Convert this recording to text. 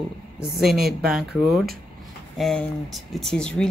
Zenith Bank Road, and it is really